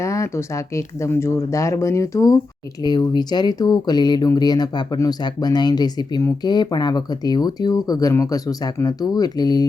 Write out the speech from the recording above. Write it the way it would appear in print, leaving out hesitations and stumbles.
તો શાક એકદમ જોરદાર બન્યું હતું. એટલે એવું વિચાર્યું હતું કે લીલી ડુંગળી અને પાપડનું શાક બનાવીને રેસીપી મૂકે, પણ આ વખતે એવું થયું કે ઘરમાં કશું શાક નહોતું, એટલે લીલી.